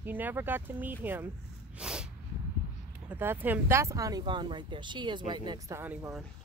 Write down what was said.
You never got to meet him. But that's him. That's Aunt Yvonne right there. She is right next to Aunt Yvonne.